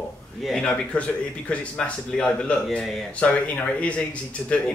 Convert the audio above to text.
Yeah. You know, because it's massively overlooked. Yeah. So, you know, it is easy to do.